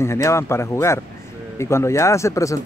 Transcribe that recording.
Ingeniaban para jugar. Y cuando ya se presentó